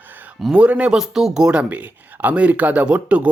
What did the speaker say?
ಮೂರನೇ ವಸ್ತು ಗೋಡಂಬಿ. ಅಮೆರಿಕಾದ ಒಟ್ಟು.